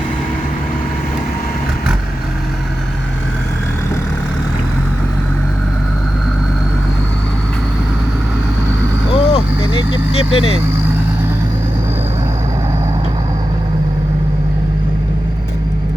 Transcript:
โอ้ แค่นี้จิบๆ เลยนี่